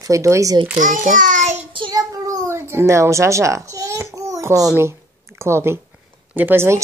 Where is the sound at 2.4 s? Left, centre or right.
Right.